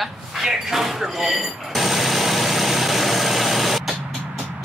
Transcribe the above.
Get comfortable.